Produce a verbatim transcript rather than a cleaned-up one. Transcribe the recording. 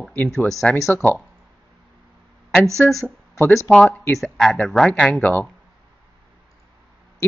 into a semicircle. And since for this part is at the right angle,